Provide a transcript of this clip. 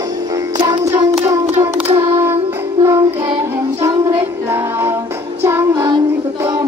Chang, chang, chang, chang, chang, long ke hen chang rek lao, chang man ku to.